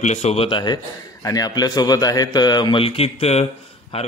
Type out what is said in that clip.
आपल्यासोबत आहे आणि आपल्यासोबत आहेत मलकीत.